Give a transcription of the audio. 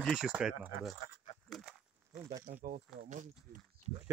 Дичь искать надо, да. Ну, до конца острова можете съездить?